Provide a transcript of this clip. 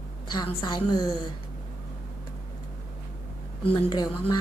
ทางซ้ายมือ มันเร็วมากๆ